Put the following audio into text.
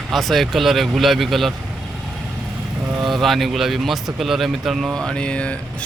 असा एक कलर आहे, गुलाबी कलर, राणी गुलाबी, मस्त कलर आहे मित्रांनो. आणि.